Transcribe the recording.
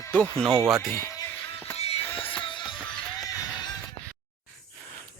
To Nawadih.